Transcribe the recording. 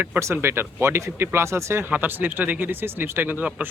100% better. Body 50+ আছে। হাতার স্লিভসটা দেখিয়ে দিচ্ছি, স্লিভসটা কিন্তু আপনার।